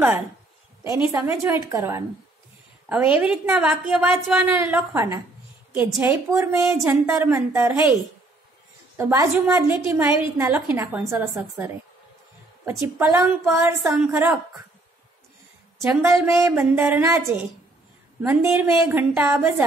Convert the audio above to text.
તો એની સામે જોઈન્ટ કરવાનું. હવે એવી રીતના વાક્ય વાંચવાના અને લખવાના કે જયપુર મેં જંતર મંતર હૈ, તો બાજુમાં જ લીટીમાં એવી રીતના લખી નાખવાનું સરસ અક્ષરે. પછી પલંગ પર શંખ રખ, જંગલ મેં બંદર નાચે, મંદિર મેં ઘંટા બજા.